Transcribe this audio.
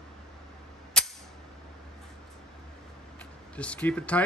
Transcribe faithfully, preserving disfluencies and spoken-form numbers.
Just keep it tight.